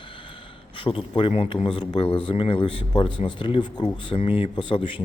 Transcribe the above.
Що тут по ремонту ми зробили? Замінили всі пальці на стрілі в круг, самі посадочні.